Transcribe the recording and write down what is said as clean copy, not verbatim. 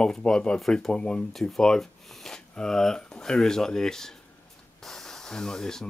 Multiplied by 3.125. Areas like this and like this.